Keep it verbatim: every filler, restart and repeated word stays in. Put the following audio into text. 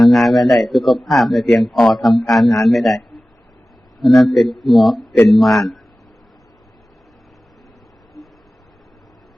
งานไม่ได้ สุขภาพไม่เพียงพอทำการงานไม่ได้ เพราะนั้นเป็นหัวเป็นมาร